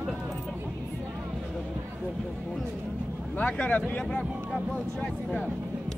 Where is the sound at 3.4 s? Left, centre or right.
Left.